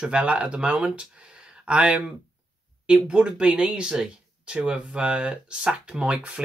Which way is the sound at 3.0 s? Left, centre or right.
Right.